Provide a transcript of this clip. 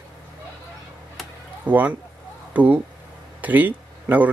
1 2 3. Now.